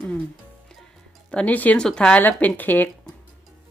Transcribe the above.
ตอนนี้ชิ้นสุดท้ายแล้วเป็นเค้ก